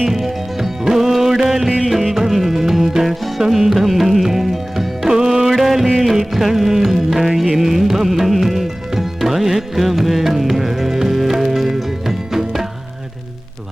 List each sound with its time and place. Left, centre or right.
0.0 s music: centre
5.0 s music: centre
5.5 s music: centre